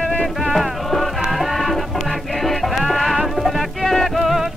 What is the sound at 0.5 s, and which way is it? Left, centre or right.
Music, centre.